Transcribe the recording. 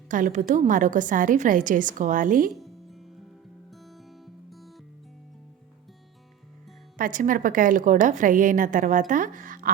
కలుపుతూ మరొకసారి ఫ్రై చేసుకోవాలి. పచ్చిమిరపకాయలు కూడా ఫ్రై అయిన తర్వాత.